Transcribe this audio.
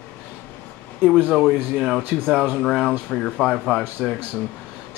It was always, you know, 2,000 rounds for your 5.56 and